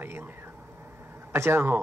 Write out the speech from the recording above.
用的。啊，这吼。